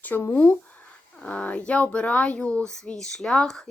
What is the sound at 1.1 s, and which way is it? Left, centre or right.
Speech, centre.